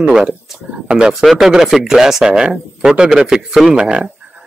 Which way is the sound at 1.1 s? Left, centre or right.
Centre.